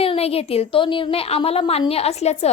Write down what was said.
निर्णय घेतील तो निर्णय आम्हाला मान्य असल्याचं.